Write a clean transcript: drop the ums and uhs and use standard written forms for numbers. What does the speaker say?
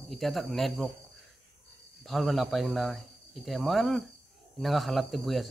Etia tak network bhal para napai kena etia eman enaka halat te buhi ase.